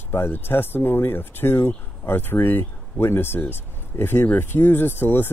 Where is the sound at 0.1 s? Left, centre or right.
Left.